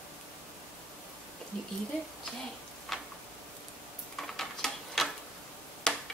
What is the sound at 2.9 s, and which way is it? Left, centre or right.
Tick-tock, centre.